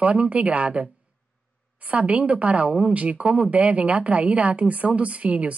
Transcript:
Forma integrada, sabendo para onde e como devem atrair a atenção dos filhos.